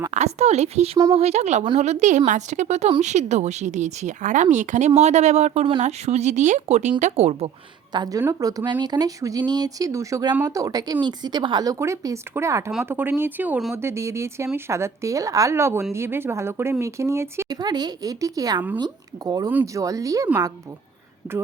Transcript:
আজ তাহলে ফিশ মোমো হয়ে যাক। লবণ হলুদ দিয়ে মাছটাকে প্রথম সিদ্ধ বসিয়ে দিয়েছি। আর আমি এখানে ময়দা ব্যবহার করবো না, সুজি দিয়ে কোটিংটা করব। তার জন্য প্রথমে আমি এখানে সুজি নিয়েছি 200 গ্রাম মতো। ওটাকে মিক্সিতে ভালো করে পেস্ট করে আঠা মতো করে নিয়েছি। ওর মধ্যে দিয়ে দিয়েছি আমি সাদা তেল আর লবণ দিয়ে বেশ ভালো করে মেখে নিয়েছি। এবারে এটিকে আমি গরম জল দিয়ে মাখবো।